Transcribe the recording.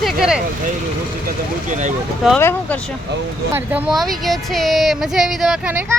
છે ઘરે. થઈ રહ્યું, ઋષિકેશે મૂકીને આવ્યો. તો હવે શું કરશો? હવે હું મારો ધમો આવી ગયો છે. મજા આવી દવાખાને?